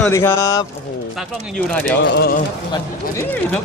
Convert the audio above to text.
วัสดีครับโอ้โห ตากล้องยังอยู่หน่อยเดี๋ยว เออเออ นี่